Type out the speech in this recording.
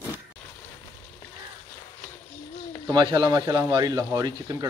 तो माशाल्लाह माशाल्लाह हमारी लाहौरी चिकन।